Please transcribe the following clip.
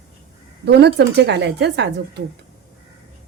2च चमचे घालायचे साजूक तूप.